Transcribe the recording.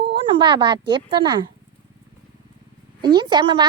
น้ำว้าบาดเจ็บตัวน่ะ ได้ยินเสียงน้ำว้า